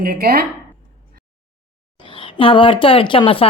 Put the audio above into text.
இருக்கேன். நான் வறுத்து அரைச்ச மசாலா.